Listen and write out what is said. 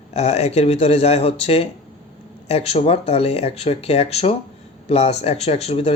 একের ভিতরে যায় হচ্ছে 100 বার, তাহলে 100 একে 100 প্লাস 100 100-র ভিতরে।